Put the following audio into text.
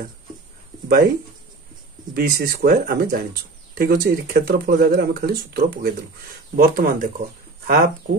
By BC square ଆମେ ଜାଣିଛୁ। ଠିକ ଅଛି, ଏଠି କ୍ଷେତ୍ରଫଳ ଜାଗାରେ ଆମେ ଖାଲି ସୂତ୍ର ପକେଇଦେଲୁ। ବର୍ତ୍ତମାନ ଦେଖ, ହାଫକୁ।